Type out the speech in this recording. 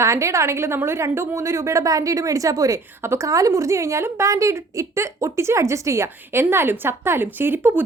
Band-aid ആണെങ്കിലും നമ്മൾ 2-3 രൂപയുടെ ബാൻഡേഡ് മേടിച്ചാൽ പോരെ. അപ്പോൾ കാല് മുറിഞ്ഞു കഴിഞ്ഞാലും ബാൻഡേഡ് ഇട്ട് ഒട്ടിച്ച് അഡ്ജസ്റ്റ് ചെയ്യുക. എന്നാലും ചത്താലും ചെരുപ്പ്.